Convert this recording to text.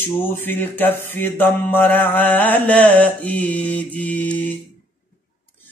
شوف الكف دمر على ايدي.